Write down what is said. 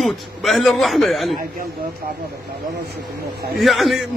بأهل الرحمة يعني. اطلع برا، اطلع برا. يعني.